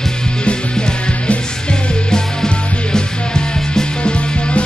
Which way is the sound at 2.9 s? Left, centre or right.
Centre.